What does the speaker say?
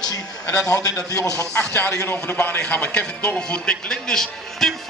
En dat houdt in dat de jongens van 8 jaar hier over de baan heen gaan met Kevin Dollevoet, Dick Linders, Tim.